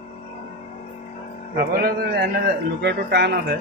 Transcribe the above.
খাবলৈ এনে লোকেলটো টান আছে।